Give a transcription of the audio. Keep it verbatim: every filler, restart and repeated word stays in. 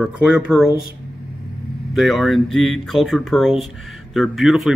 Akoya pearls. They are indeed cultured pearls. They're beautifully